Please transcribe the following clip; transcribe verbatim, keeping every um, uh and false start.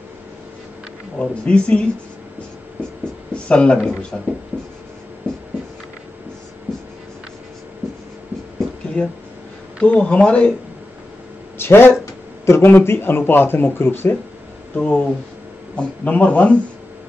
और B C संलग्न भुजा। क्लियर। तो हमारे छह त्रिकोणमिति अनुपात है मुख्य रूप से। तो नंबर वन।